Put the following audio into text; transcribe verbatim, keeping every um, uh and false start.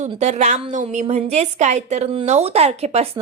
तर रामनवमी म्हणजेच काय, तर नऊ तारखेपासून.